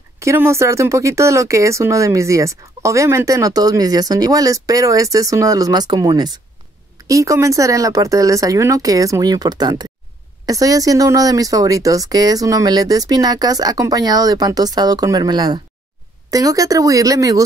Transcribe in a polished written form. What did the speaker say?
Quiero mostrarte un poquito de lo que es uno de mis días. Obviamente no todos mis días son iguales, pero este es uno de los más comunes. Y comenzaré en la parte del desayuno, que es muy importante. Estoy haciendo uno de mis favoritos, que es un omelette de espinacas acompañado de pan tostado con mermelada. Tengo que atribuirle mi gusto